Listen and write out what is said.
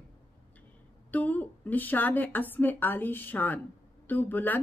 तू निशान अस्म आली शान, तू बुलंद।